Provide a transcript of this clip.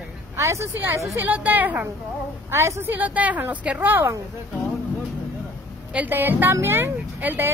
A eso sí los dejan. A eso sí los dejan, los que roban. El de él también, el de él.